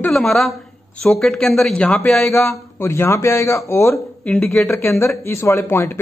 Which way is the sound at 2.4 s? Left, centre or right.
Left.